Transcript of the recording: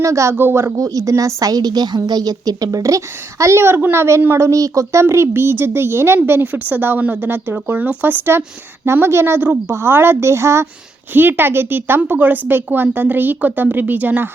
ತಣ್ಣಗಾಗೋವರೆಗೂ ಇದನ್ನು ಸೈಡಿಗೆ ಹಂಗೆ ಎತ್ತಿಟ್ಟು ಬಿಡ್ರಿ. ಅಲ್ಲಿವರೆಗೂ ನಾವೇನು ಮಾಡೋಣ, ಈ ಕೊತ್ತಂಬರಿ ಬೀಜದ ಏನೇನು ಬೆನಿಫಿಟ್ಸ್ ಅದಾವ ಅನ್ನೋದನ್ನು ತಿಳ್ಕೊಳ್ಳೋಣ. ಫಸ್ಟ್ ನಮಗೇನಾದರೂ ಭಾಳ ದೇಹ ಹೀಟ್ ಆಗೈತಿ, ತಂಪುಗೊಳಿಸ್ಬೇಕು ಅಂತಂದರೆ ಈ ಕೊತ್ತಂಬರಿ ಬೀಜನ.